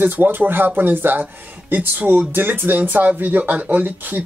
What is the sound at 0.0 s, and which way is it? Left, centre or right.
Speech, right.